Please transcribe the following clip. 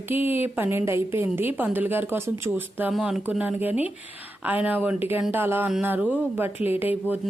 12 అయిపోయింది. పంతులు గారి కోసం చూస్తాము అనుకున్నాను కానీ ఆయన 1 గంట అలా అన్నారు. బట్ లేట్ అయిపోతుంది.